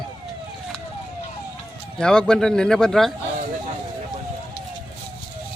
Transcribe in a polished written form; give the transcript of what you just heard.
ಯಾವಾಗ ಬಂದ್ರಿ? ನಿನ್ನೆ ಬಂದ್ರಾ?